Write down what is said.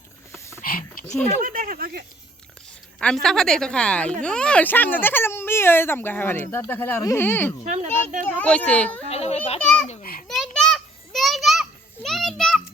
আমি সাফা দেই তো খাই। সামনে দেখালে মি হয়ে যাম গা এবারে। দাঁত দেখালে আরো কইছে।